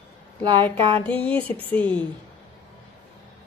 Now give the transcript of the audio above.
รายการที่ 24